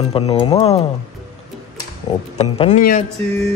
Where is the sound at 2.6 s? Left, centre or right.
Left.